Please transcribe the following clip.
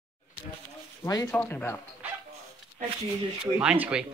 What are you talking about? That's Jesus squeak. Mine squeak.